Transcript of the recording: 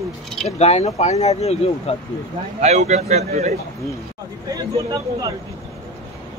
એ ગાયને પાણી ના એવું થતું. હા, એવું કંઈક કહેતું નહીં.